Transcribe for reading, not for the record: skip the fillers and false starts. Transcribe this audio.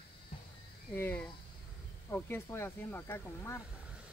O qué estoy haciendo acá con Marta.